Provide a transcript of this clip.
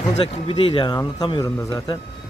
Anlatılacak gibi değil yani, anlatamıyorum da zaten.